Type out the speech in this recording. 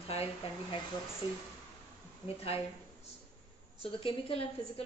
Methyl, can be hydroxy, methyl. So the chemical and physical